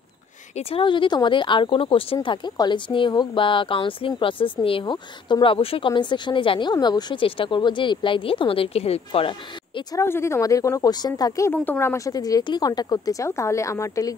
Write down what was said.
এছাড়াও যদি তোমাদের আর কোনো কোশ্চেন থাকে, কলেজ নিয়ে হোক বা কাউন্সিলিং প্রসেস নিয়ে হোক, তোমরা অবশ্যই কমেন্ট সেকশানে জানিও, আমি অবশ্যই চেষ্টা করবো যে রিপ্লাই দিয়ে তোমাদেরকে হেল্প করার। এছাড়াও যদি তোমাদের কোনো কোশ্চেন থাকে এবং তোমরা আমার সাথে ডিরেক্টলি কন্ট্যাক্ট করতে চাও, তাহলে আমার টেলিগ্রাম